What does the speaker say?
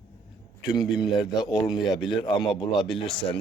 Tüm BİM'lerde olmayabilir ama bulabilirseniz.